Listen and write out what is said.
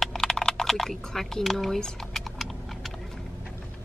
Clicky clacky noise.